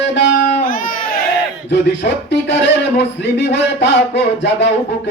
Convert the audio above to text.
না। যদি সত্যিকারের মুসলিমই হয়ে থাকো, জাগাও বুকে।